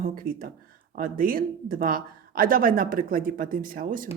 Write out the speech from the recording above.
Квіток. Один, два. А давай на прикладі подивимося. Ось у